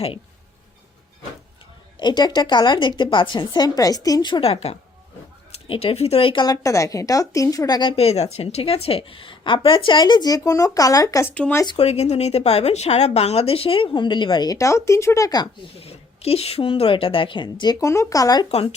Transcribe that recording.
এটা একটা কালার দেখতে পাচ্ছেন, সেম প্রাইস 300 টাকা। এটার ভিতরে এই কালারটা দেখেন, এটাও 300 টাকায় পেয়ে যাচ্ছেন, ঠিক আছে? আপনারা চাইলে যে কোনো কালার কাস্টমাইজ করে কিন্তু নিতে পারবেন, সারা বাংলাদেশে হোম ডেলিভারি। এটাও 300 টাকা। কি সুন্দর এটা দেখেন, যে কোনো কালার।